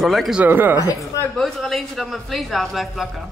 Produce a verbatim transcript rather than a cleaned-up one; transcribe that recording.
Gewoon lekker zo, ja. Ik gebruik boter alleen zodat mijn vleeswaren blijft plakken.